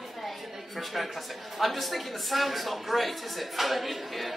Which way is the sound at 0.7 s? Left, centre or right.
Centre.